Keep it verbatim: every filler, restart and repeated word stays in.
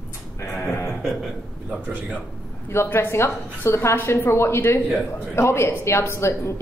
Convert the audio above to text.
Uh, We love dressing up. You love dressing up, so the passion for what you do? Yeah. Hobbyist, the absolute.